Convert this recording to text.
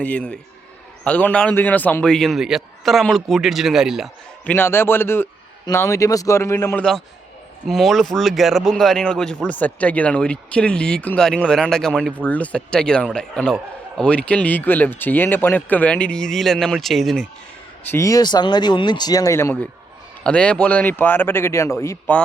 ചെയ്യുന്നത്. അതുകൊണ്ടാണ് ഇതിങ്ങനെ സംഭവിക്കുന്നത്. എത്ര നമ്മൾ കൂട്ടിയടിച്ചിട്ടും കാര്യമില്ല. പിന്നെ അതേപോലെ ഇത് 450 സ്ക്വയർ ഫീറ്റ് നമ്മളിതാ മുകളിൽ ഫുള്ള് ഗർഭും കാര്യങ്ങളൊക്കെ വെച്ച് ഫുള്ള് സെറ്റാക്കിയതാണ്. ഒരിക്കലും ലീക്കും കാര്യങ്ങളും വരാണ്ടാക്കാൻ വേണ്ടി ഫുള്ള് സെറ്റാക്കിയതാണ് ഇവിടെ, കണ്ടോ. അപ്പോൾ ഒരിക്കലും ലീക്കും അല്ല, ചെയ്യേണ്ട പണിയൊക്കെ വേണ്ട രീതിയിൽ തന്നെ നമ്മൾ ചെയ്തിന്. പക്ഷേ ഈ ഒരു സംഗതി ഒന്നും ചെയ്യാൻ കഴിയില്ല നമുക്ക്. അതേപോലെ തന്നെ ഈ പാരപ്പറ്റ് കെട്ടിയാണ്ടോ, ഈ.